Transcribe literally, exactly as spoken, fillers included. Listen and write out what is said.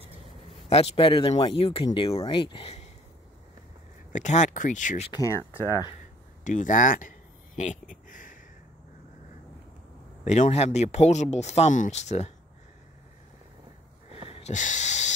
That's better than what you can do, right? The cat creatures can't uh, do that. They don't have the opposable thumbs to, to.